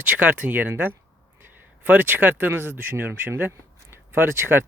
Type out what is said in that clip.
Çıkartın yerinden. Farı çıkarttığınızı düşünüyorum şimdi. Farı çıkart.